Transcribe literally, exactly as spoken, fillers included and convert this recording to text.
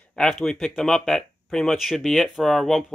After we pick them up, that pretty much should be it for our one point.